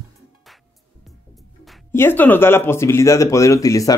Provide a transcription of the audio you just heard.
Y esto nos da la posibilidad de poder utilizar